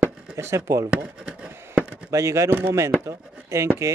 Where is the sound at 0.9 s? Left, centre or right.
Centre.